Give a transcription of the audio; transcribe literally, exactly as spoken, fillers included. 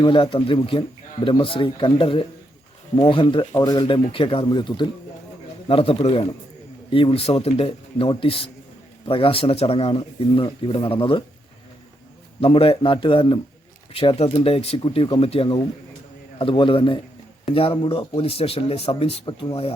ശബരിമല തന്ത്രിമുഖ്യൻ ബ്രഹ്മശ്രീ കണ്ഠര് മോഹൻ അവറുകളുടെ മുഖ്യ കാർമ്മികത്വത്തിൽ നടത്തപ്പെടുകയാണ്. ഈ ഉത്സവത്തിന്റെ നോട്ടീസ് പ്രകാശന ചടങ്ങാണ് ഇന്ന് ഇവിടെ നടന്നത്. നമ്മുടെ നാട്ടുകാരനും ക്ഷേത്രത്തിന്റെ എക്സിക്യൂട്ടീവ് കമ്മിറ്റി അംഗവും അതുപോലെ തന്നെ വെഞ്ഞാറമൂട് പോലീസ് സ്റ്റേഷനിലെ സബ് ഇൻസ്പെക്ടറുമായ.